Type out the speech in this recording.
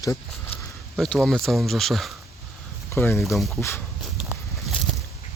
No i tu mamy całą rzeszę kolejnych domków.